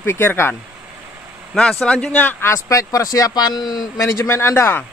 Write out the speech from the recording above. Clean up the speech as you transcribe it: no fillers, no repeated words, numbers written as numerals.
Pikirkan. Nah, selanjutnya aspek persiapan manajemen Anda.